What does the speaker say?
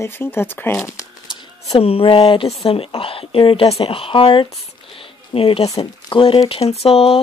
I think that's crayon. Some red, some iridescent hearts, iridescent glitter tinsel.